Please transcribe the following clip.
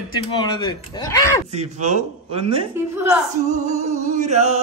പോണത്. സിഫോ ഒന്ന് സൂരാ.